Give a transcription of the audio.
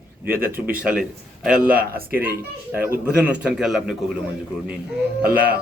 2024 সালের। আয় আল্লাহ, আজকের এই উদ্বোধন অনুষ্ঠানকে আল্লাহ আপনি কবুল মঞ্জুর করে নিন। আল্লাহ।